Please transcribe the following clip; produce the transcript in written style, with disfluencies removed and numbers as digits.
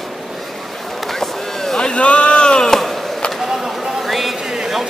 Nice!